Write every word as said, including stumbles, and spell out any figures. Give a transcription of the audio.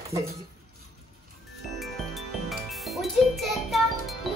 おじちゃった。